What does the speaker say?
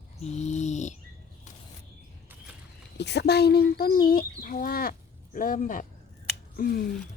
นี่ อีกสักใบหนึ่งต้นนี้ เพราะว่าเริ่มแบบ